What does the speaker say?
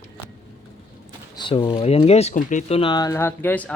So ayan guys, kumpleto na lahat guys.